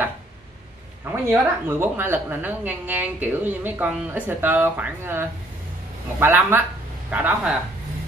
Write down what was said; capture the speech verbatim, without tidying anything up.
Không có nhiêu hết á, mười bốn mã lực là nó ngang ngang kiểu như mấy con Exciter khoảng một ba lăm á, cả đó thôi à.